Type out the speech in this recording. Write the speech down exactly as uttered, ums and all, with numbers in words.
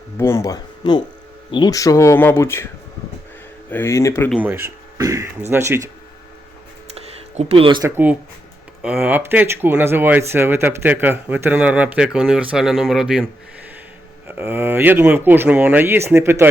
Бомба. Ну, лучшого, мабуть, е, і не придумаєш. Значить, купили ось таку е, аптечку, називається ветаптека, ветеринарна аптека універсальна номер один. Е, Я думаю, в кожному вона є. Не питайте.